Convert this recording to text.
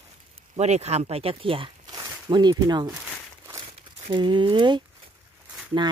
บ่ได้ข้ามไปจักเทื่อ มื้อนี้พี่น้อง เอ้ย